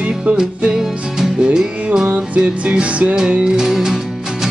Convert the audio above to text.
People and things that he wanted to say.